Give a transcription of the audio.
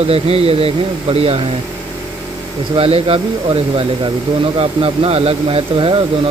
देखें, ये देखें, बढ़िया है। इस वाले का भी और इस वाले का भी, दोनों का अपना अपना अलग महत्व है और दोनों।